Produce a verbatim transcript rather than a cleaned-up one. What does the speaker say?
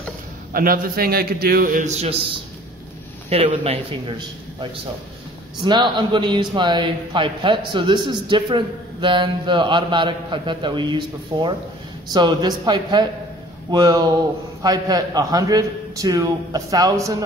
Another thing I could do is just hit it with my fingers, like so. So now I'm gonna use my pipette. So this is different than the automatic pipette that we used before. So this pipette will pipette a hundred to a thousand.